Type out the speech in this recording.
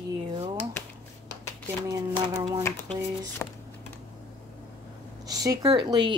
You. Give me another one, please. Secretly